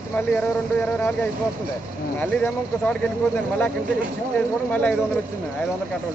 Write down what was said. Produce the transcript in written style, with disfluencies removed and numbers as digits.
మళ్ళీ 22, 24 అయిపోతుంది. మళ్ళీ ఇదేమో ఇంకో చోటకి వెళ్ళిపోతుంది. మళ్ళీ అక్కడి నుంచి ఇక్కడ షిఫ్ట్ చేసుకోవడం మళ్ళీ 500 వచ్చింది. 500 కట్టాలి.